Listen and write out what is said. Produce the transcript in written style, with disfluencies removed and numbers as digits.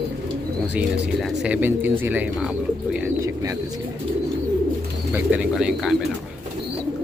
Kung sino sila. 17 sila eh, mga bro. Yan, check natin sila. Baliktarin ko na yung camera ko.